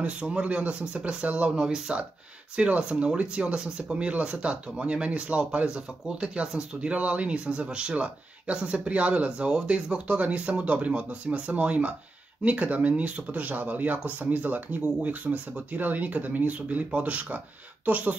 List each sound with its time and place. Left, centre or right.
0.0 s speech: right
1.5 s speech: centre
6.9 s speech: right